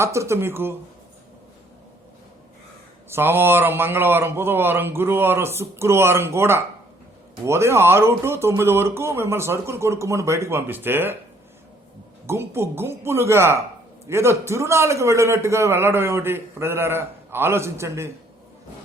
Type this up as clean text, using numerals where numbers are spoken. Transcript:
ఆతృత మీకు? సోమవారం, మంగళవారం, బుధవారం, గురువారం, శుక్రవారం కూడా ఉదయం 6 to 9 వరకు మిమ్మల్ని సరుకులు కొనుక్కోమని బయటకు పంపిస్తే గుంపు గుంపులుగా ఏదో తిరునాళ్ళకి వెళ్ళినట్టుగా వెళ్ళడం ఏమిటి? ప్రజలారా ఆలోచించండి.